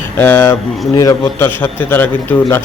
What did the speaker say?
নিরাপত্তার স্বার্থে তারা কিন্তু লাঠি।